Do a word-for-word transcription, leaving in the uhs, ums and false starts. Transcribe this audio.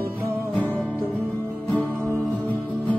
নত।